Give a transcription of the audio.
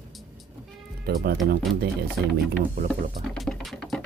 Tagal pa natin ng konti kasi medyo mapula-pula pa.